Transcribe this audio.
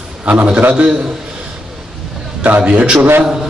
Αναμετράτε τα αδιέξοδα.